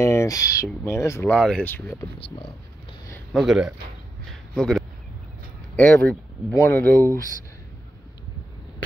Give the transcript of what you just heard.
And shoot, man, there's a lot of history up in this mouth. Look at that. Look at that. Every one of those.